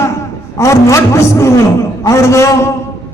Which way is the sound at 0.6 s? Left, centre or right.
Left.